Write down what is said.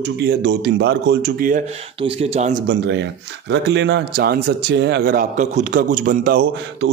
चुकी है, 2-3 बार खोल चुकी है, तो इसके चांस बन रहे हैं। रख लेना, चांस अच्छे हैं। अगर आपका खुद का कुछ बनता हो तो।